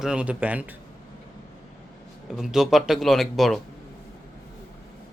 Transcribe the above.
মধ্যে প্যান্ট এবং দোপাট্টাগুলো অনেক বড়।